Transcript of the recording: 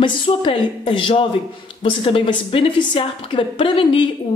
Mas se sua pele é jovem, você também vai se beneficiar porque vai prevenir o